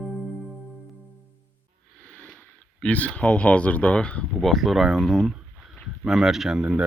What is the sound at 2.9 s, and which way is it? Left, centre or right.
Speech, left.